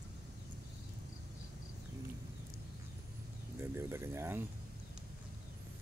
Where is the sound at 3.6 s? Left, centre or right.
Centre.